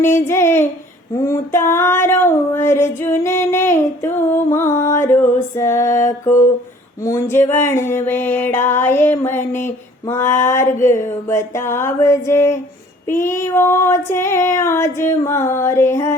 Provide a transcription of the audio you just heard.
જે હું તારો અર્જુનને તું મારો સખો. મૂંઝવણ વેળાએ મને માર્ગ બતાવજે, પીવો છે આજ મારે.